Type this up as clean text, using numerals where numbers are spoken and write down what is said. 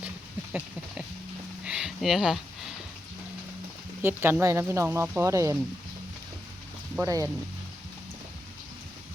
นี่นะคะ เฮ็ดกันไว้นะพี่น้องเนาะเพราะได้อัน บ่ได้อัน